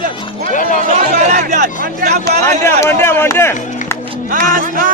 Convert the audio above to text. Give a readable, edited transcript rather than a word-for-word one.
On them, on them, on them.